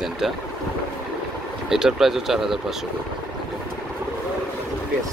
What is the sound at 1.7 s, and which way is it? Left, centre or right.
Speech, centre.